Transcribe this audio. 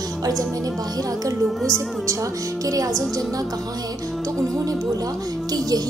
और जब मैंने बाहर आकर लोगों से पूछा कि रियाज़ुल जन्ना कहाँ है, तो उन्होंने बोला कि यही।